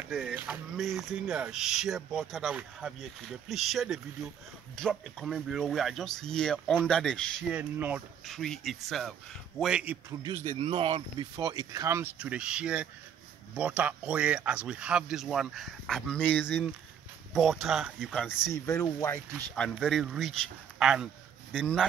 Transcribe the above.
The amazing shea butter that we have here today. Please share the video, drop a comment below. We are just here under the shea nut tree itself, where it produced the nut before it comes to the shea butter oil. As we have this one amazing butter, you can see very whitish and very rich, and the